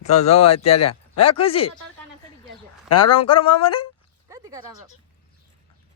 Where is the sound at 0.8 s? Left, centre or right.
Left.